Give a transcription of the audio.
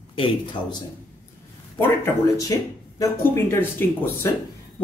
8,000। পরেরটা বলেছে, খুব ইন্টারেস্টিং কোশ্চেন।